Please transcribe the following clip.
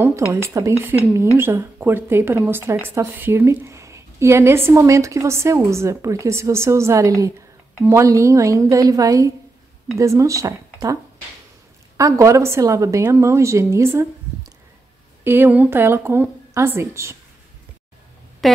Pronto, ó, está bem firminho, já cortei para mostrar que está firme. E é nesse momento que você usa, porque se você usar ele molinho ainda, ele vai desmanchar, tá? Agora você lava bem a mão, higieniza e unta ela com azeite.